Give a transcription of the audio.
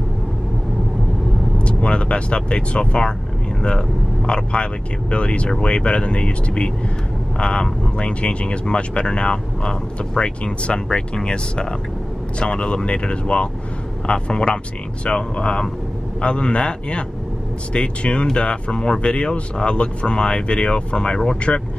One of the best updates so far. I mean, the autopilot capabilities are way better than they used to be. Lane changing is much better now. The braking, sun braking is somewhat eliminated as well, from what I'm seeing. So other than that, yeah, stay tuned for more videos. Look for my video for my road trip.